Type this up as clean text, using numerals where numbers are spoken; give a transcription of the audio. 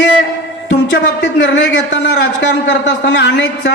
तुमच्या बाबतीत निर्णय घेताना, राजकारण करत असताना अनेक चढ.